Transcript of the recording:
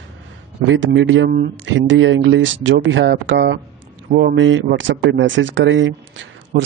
With medium Hindi या English जो भी है आपका, वो हमें व्हाट्सएप पे मैसेज करें। और।